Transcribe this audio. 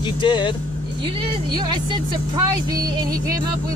You did. You didn't. I said surprise me, and he came up with.